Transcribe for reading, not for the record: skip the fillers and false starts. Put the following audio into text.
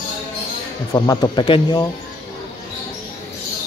En formato pequeño.